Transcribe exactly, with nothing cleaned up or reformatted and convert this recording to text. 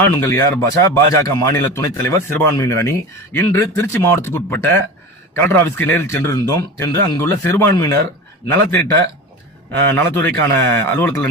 நான் உங்கள் ஏஆர் பாஷா, பாஜக மாநில துணைத் தலைவர், சிறுபான்மையினர் அணி. இன்று திருச்சி மாவட்டத்துக்கு உட்பட்ட கலெக்டர் ஆபீஸ்க்கு நேரில் சென்றிருந்தோம். சென்று அங்குள்ள சிறுபான்மையினர் நலத்திட்ட அஹ், நலத்துறைக்கான அலுவலகத்தில்.